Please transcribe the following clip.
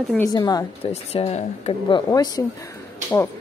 Это не зима, то есть как бы осень. О,